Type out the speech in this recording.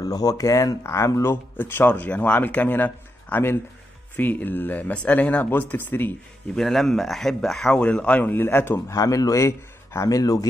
اللي هو كان عامله charge. يعني هو عامل كام هنا؟ عامل في المسألة هنا positive 3. يبقى أنا لما أحب احول ال ion لل atom هعمل له إيه؟ هعمل له.